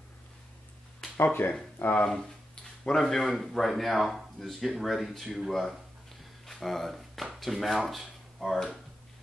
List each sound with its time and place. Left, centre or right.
1.2 s speech: left
2.9 s speech: centre
6.4 s a sound: centre
7.3 s speech: centre